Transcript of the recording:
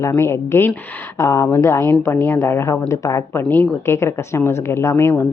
எல்லாமே எகெயின் வந்து அயன் பண்ணி அந்த அழகாக வந்து பேக் பண்ணி கேட்குற கஸ்டமர்ஸுக்கு எல்லாமே வந்து.